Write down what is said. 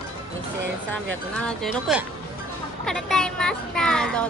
2376円。これ買いました。はい、どう。